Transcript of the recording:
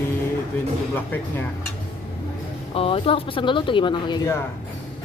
Ituin jumlah packnya. Oh, itu harus pesan dulu tuh gimana kayak gitu? Iya.